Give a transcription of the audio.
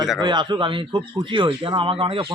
ভাই আসুক, আমি খুব খুশি হই, কেন আমাকে অনেকে।